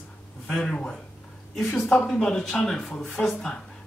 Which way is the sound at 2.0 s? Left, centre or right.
Centre.